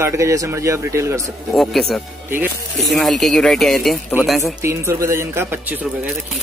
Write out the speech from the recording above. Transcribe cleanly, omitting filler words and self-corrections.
60 का जैसे मर्जी आप रिटेल कर सकते हो। ओके सर, ठीक है। इसी में हल्के की वैरायटी आ जाती है तो बताएं सर। 300 रुपये दर्जन का, 25 रुपए का।